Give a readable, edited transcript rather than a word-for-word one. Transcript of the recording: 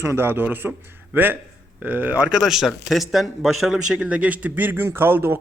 daha doğrusu. Ve arkadaşlar, testten başarılı bir şekilde geçti. Bir gün kaldı. O